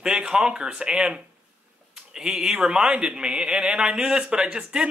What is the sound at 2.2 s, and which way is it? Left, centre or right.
Speech, centre.